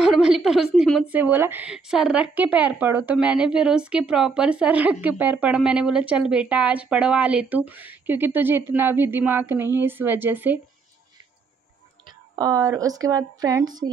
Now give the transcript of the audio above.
Normally, पर उसने मुझसे बोला सर रख के पैर पड़ो, तो मैंने फिर उसके प्रॉपर सर रख के पैर पड़ा। मैंने बोला चल बेटा आज पढ़वा ले तू, क्योंकि तुझे इतना अभी दिमाग नहीं है इस वजह से। और उसके बाद फ्रेंड्स।